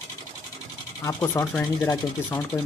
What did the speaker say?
आपको साउंड सुनाई नहीं दे रहा क्योंकि साउंड कोई।